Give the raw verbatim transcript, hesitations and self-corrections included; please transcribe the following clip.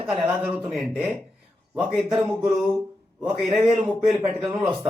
ఎలా జరుగుతున్నాయి అంటే, ఒక ఇద్దరు ముగ్గురు ఒక ఇరవై వేలు ముప్పై వేలు పెట్టగల వాళ్ళు వస్తారు.